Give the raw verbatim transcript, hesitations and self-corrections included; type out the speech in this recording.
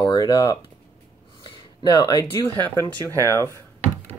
Power it up. Now, I do happen to have